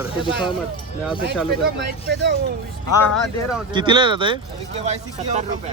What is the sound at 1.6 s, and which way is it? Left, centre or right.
Speech, right.